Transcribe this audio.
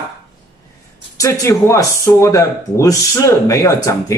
这句话说的不是没有涨停。